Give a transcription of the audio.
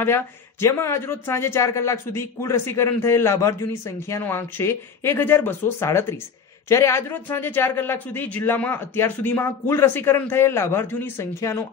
આવ્યા, જેમાં આજરોજ સાંજે 4 કલાક સુધી કુલ રસીકરણ થયેલ લાભાર્થીઓની સંખ્યાનો આંક છે 1237. જ્યારે આજરોજ સાંજે 4 કલાક સુધી જિલ્લામાં અત્યાર સુધીમાં કુલ રસીકરણ થયેલ લાભાર્થીઓની સંખ્યાનો